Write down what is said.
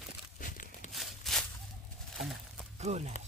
Oh my goodness.